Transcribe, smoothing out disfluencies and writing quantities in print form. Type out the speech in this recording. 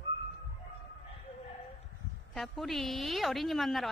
자, 보리 어린이 만나러.